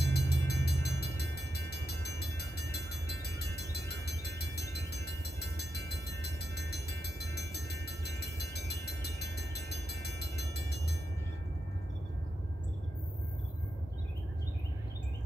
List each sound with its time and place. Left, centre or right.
0.0 s train: left